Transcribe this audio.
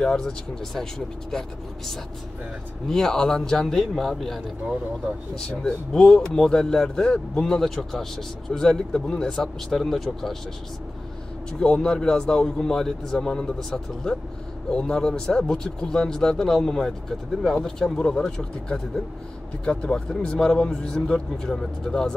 Bir arıza çıkınca sen şunu bir gider de bunu bir sat. Evet. Niye alan can değil mi abi yani? Doğru, o da. Şimdi bu modellerde bununla da çok karşılaşırsınız. Özellikle bunun S60'larında çok karşılaşırsın. Çünkü onlar biraz daha uygun maliyetli zamanında da satıldı. Onlar da mesela bu tip kullanıcılardan almamaya dikkat edin ve alırken buralara çok dikkat edin. Dikkatli baktırın. Bizim arabamız 124.000 kilometrede daha.